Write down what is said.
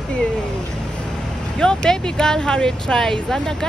Your baby girl Harriet tries, and the guy.